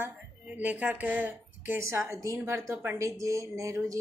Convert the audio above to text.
लेखक के साथ दिन भर तो पंडित जी, नेहरू जी।